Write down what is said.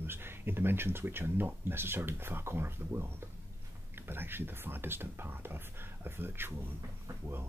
In dimensions which are not necessarily the far corner of the world, but actually the far distant part of a virtual world.